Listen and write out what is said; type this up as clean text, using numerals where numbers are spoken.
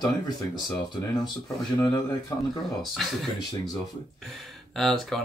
Done everything this afternoon. I'm surprised you're not out there cutting the grass just to finish things off with. That's kind.